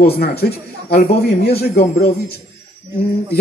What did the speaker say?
Znaczyć, albowiem Jerzy Gombrowicz.